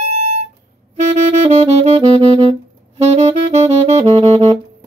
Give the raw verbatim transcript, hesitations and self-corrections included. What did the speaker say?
(no speech)